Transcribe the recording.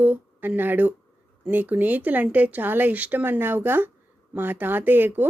అన్నాడు. నీకు నీతులంటే చాలా ఇష్టమన్నావుగా. మా తాతయ్యకు.